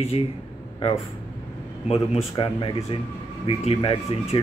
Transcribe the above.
Of Madhu Muskan magazine, weekly magazine, children.